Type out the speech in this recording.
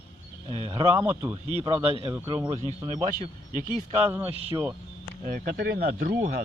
Грамоту, її, правда, в Кривому Розі ніхто не бачив, в якій сказано, що Катерина II.